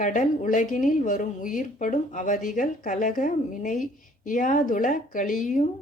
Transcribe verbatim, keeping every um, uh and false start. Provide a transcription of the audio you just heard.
கடல் உலகினில் வரும் உயிர் படும் அவதிகள் கலக மினையாதுல கழியும்.